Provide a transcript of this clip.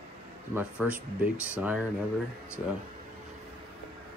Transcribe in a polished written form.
My first big siren ever, so.